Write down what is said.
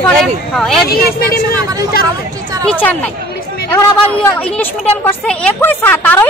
Teacher নাই। এবার আবার ইংলিশ মিডিয়াম করছে, একই স্যার, তারই।